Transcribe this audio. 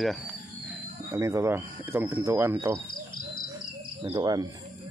Yeah. Ano ito? Itong pintuan to. Pintuan.